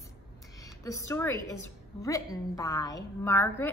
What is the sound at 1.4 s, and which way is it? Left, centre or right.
Speech, left.